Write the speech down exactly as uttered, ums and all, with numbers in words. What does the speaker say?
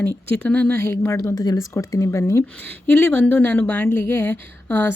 ಚಿತ್ರಾನ್ನ ಹೇಗೆ ಮಾಡೋದು ಅಂತ ತಿಳಿಸ್ಕೊಡ್ತೀನಿ ಬನ್ನಿ. ಇಲ್ಲಿ ಒಂದು ನಾನು ಬಾಣಲಿಗೆ.